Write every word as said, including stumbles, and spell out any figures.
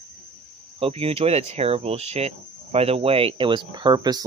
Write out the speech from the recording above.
Hope you enjoy that terrible shit. By the way, it was purposely.